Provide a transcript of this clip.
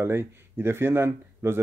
Ley y defiendan los